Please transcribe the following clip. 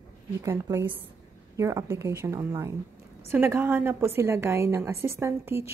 You can place your application online. So naghahanap po sila, guys, ng assistant teacher.